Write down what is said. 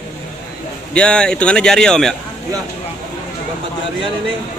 Dia hitungannya jari ya Om ya? Iya, udah 4 jarian ini.